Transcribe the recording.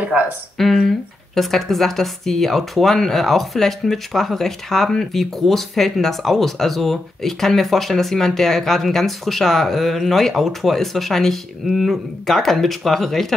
Ist. Mhm. Du hast gerade gesagt, dass die Autoren auch vielleicht ein Mitspracherecht haben. Wie groß fällt denn das aus? Also ich kann mir vorstellen, dass jemand, der gerade ein ganz frischer Neuautor ist, wahrscheinlich gar kein Mitspracherecht hat.